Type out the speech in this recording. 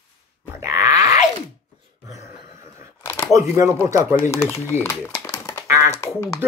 Ma dai! Oggi mi hanno portato le ciliegie. A.